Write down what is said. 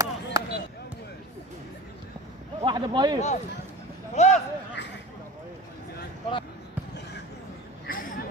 واحد إبراهيم.